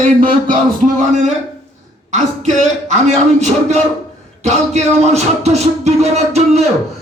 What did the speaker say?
এই নৌকার স্লোগান এনে আজকে আমি আমিন সরকার, কালকে আমার স্বার্থ সিদ্ধি করার জন্য।